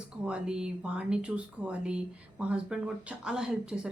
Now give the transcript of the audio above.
చేసుకోవాలి, వాడిని చూసుకోవాలి. మా హస్బెండ్ కూడా చాలా హెల్ప్ చేశారు.